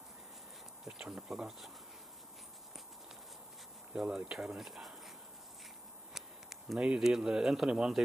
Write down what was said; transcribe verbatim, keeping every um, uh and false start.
Just turn the plug on it. Get all that carbon out. Now the, the N twenty-one.